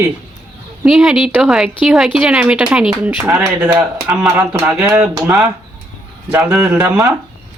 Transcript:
নিহারি তো হয়, কি হয় কি জানি, আমি এটা খাইনি কোনো সময়। আরে এটা আম্মা রানতো না আগে বুনা জাল দিয়ে দিলে আম্মা।